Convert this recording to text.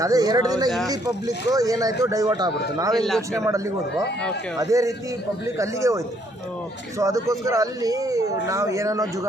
ಅದೇ 2 ದಿನ ಇಲ್ಲಿ ಪಬ್ಲಿಕ್ ಏನಾಯ್ತು, ಡೈವರ್ಟ್ ಆಗ್ಬಿಡ್ತು. ನಾವೇನು ಯೋಚನೆ ಮಾಡಿ ಅಲ್ಲಿಗೆ ಹೋದ್ವೋ, ಅದೇ ರೀತಿ ಪಬ್ಲಿಕ್ ಅಲ್ಲಿಗೆ ಹೋಯ್ತು. ಸೊ ಅದಕ್ಕೋಸ್ಕರ ಅಲ್ಲಿ ನಾವು ಏನೇನೋ.